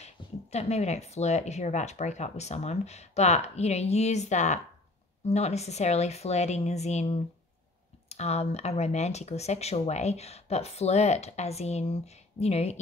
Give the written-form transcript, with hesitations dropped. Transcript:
Maybe don't flirt if you're about to break up with someone, but, you know, use that, not necessarily flirting as in a romantic or sexual way, but flirt as in, you know,